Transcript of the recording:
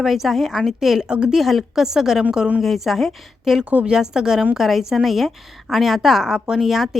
ठेवायचं आहे आणि तेल अगदी हलकंसं गरम करून घ्यायचं आहे. तेल खूप जास्त गरम करायचं नाही आहे. आणि आता आपण या